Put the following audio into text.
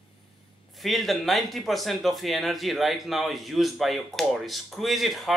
Feel the 90% of your energy right now is used by your core. Squeeze it hard.